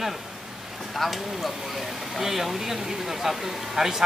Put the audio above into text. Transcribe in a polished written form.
Tamu nggak boleh. Iya, Yahudi kan begitu kalau Sabtu, hari.